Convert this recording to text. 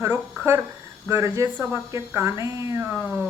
खरोखर गरजेचं वाक्य का नाही?